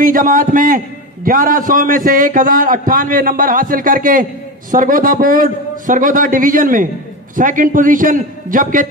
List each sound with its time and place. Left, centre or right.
0.0 s a man's voice: right